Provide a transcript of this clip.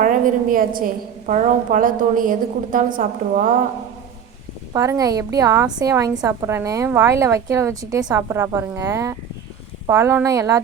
பழம் விரும்பியாச்சே, பழம் பழத்தோல் எது கொடுத்தாலும் சாப்பிட்ருவா. பாருங்கள் எப்படி ஆசையாக வாங்கி சாப்பிட்றான்னு, வாயில் வைக்கல வச்சுக்கிட்டே சாப்பிட்றா பாருங்கள். பழம்னா எல்லா.